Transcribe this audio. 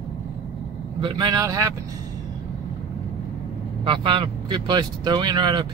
But it may not happen. If I find a good place to throw in right up